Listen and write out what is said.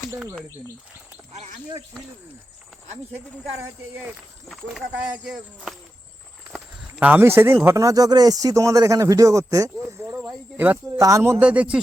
আমি বাড়িতে নেই। আর আমিও ছিলাম, আমি সেদিনকার হচ্ছে কলকাতায় আছে। আমি সেদিন ঘটনাচক্রে এসেছি তোমাদের এখানে ভিডিও করতে, এবার তার মধ্যে দেখছি।